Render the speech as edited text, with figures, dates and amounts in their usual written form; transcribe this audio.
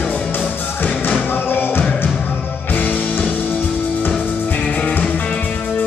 С криком.